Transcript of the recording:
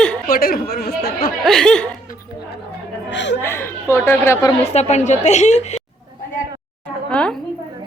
Photographer Mustafa. Photographer ಮುಸ್ತಫನ್ ಜೊತೆ. ಹಾಂ.